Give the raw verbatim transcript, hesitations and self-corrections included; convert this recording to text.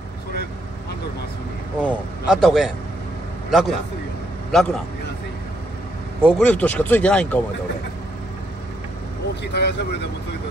それハンドル回すに。うん、あった方がええん。楽な。楽な。フォークリフトしかついてないんかお前俺。大きいタイヤショベルでもついて。